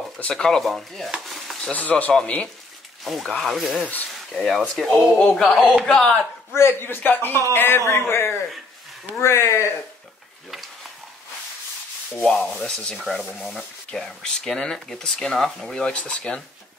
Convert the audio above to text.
It's a cuttlebone. Yeah. So this is us all meat? Oh God, look at this. Okay, yeah, let's get, oh, oh God, oh God, Rip, you just got ink everywhere. Rip. Wow, this is an incredible moment. Okay, we're skinning it. Get the skin off. Nobody likes the skin.